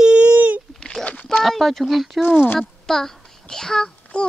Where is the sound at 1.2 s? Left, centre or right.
Centre.